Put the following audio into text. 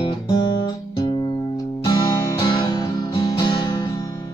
(no speech)